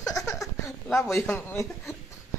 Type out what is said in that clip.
Labo yang.